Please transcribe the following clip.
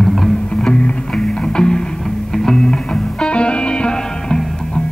(no speech)